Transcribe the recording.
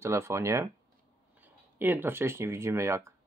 Telefonie i jednocześnie widzimy, jak